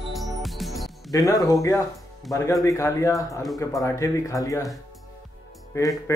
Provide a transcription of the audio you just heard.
Dinner हो गया, burger भी खा लिया, आलू के पराठे भी खा लिया, पेट।